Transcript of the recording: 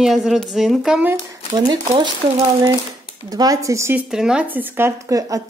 З родзинками. Вони коштували 26,13 з карткою АТБ.